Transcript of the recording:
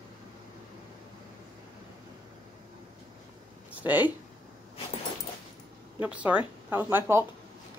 Stay. Nope, sorry. That was my fault.